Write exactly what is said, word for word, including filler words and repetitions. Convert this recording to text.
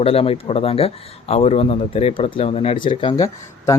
உடல் அமைப்போட தாங்க அவர் வந்து அந்த திரைப்படத்தில் வந்து நடிச்சிருக்காங்க.